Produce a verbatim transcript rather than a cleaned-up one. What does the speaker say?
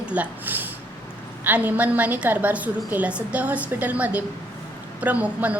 घेतला आणि मनमानी कारभार सुरू केला. सध्या हॉस्पिटलमध्ये प्रमुख म्हणून.